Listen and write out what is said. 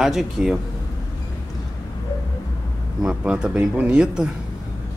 Aqui, ó. Uma planta bem bonita.